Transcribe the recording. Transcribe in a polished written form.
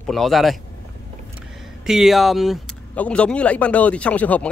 Của nó ra đây. Thì nó cũng giống như là Xpander, thì trong trường hợp mà